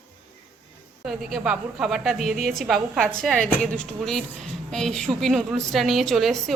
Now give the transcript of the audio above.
তো এদিকে বাবুর খাবারটা দিয়ে দিয়েছি, বাবু খাচ্ছে। আর এদিকে দুষ্টুবুড়ির এই সুপি নুডলসটা নিয়ে চলে এসেছি।